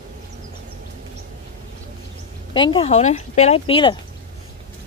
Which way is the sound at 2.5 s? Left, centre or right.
Centre.